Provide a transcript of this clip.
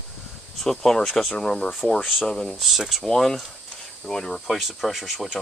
Swift Plumbers customer number 4761. We're going to replace the pressure switch.